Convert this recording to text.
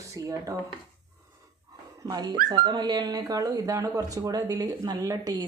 ചെയ്യാം കേട്ടോ. സാധാ മല്ലിയിലിനേക്കാളും ഇതാണ് കുറച്ചുകൂടെ ഇതിൽ നല്ല ടേസ്റ്റ്.